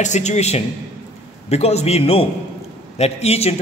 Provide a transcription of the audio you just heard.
Situation, because we know that each